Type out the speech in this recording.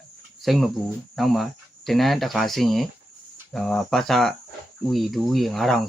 စိတ်မပူ။ နောက်မှ သင်တန်းတစ်ခါဆင်းရင် ပတ်စဦးရေ လူဦးရေ 5000။